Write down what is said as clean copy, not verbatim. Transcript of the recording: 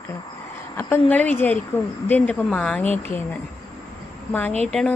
അപ്പം നിങ്ങൾ വിചാരിക്കും ഇതെന്തപ്പോൾ മാങ്ങയൊക്കെയെന്ന്. മാങ്ങയിട്ടാണ്.